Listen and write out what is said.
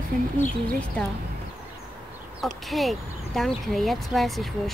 Befinden sie sich da. Okay, danke. Jetzt weiß ich, wo ich